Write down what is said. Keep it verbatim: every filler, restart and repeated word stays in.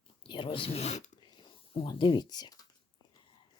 І розмір. О, дивіться.